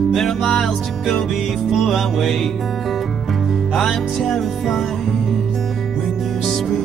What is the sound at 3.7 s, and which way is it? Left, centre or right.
Music, centre.